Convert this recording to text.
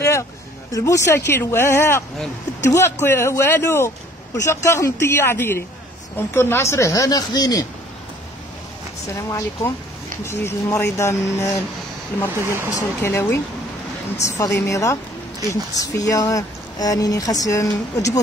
Lmusakin waha, ddwa walu, uca qa nḍeyyeɛ dini. Mkul nhar rhan xdini. السلام عليكم. Necc d ijj n lmariḍa من المرضى ديال القصور الكلوي. Nteṣfa di Miḍar. Ijj n التصفية، nini xas, ǧibu.